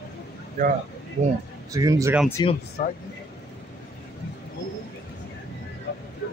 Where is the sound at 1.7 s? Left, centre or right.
Centre.